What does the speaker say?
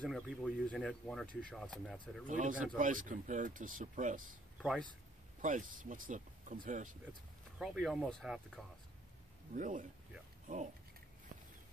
People using it one or two shots and that's it. It really depends on How's the price compared to Suppress? Price? Price. What's the comparison? It's probably almost half the cost. Really? Yeah. Oh.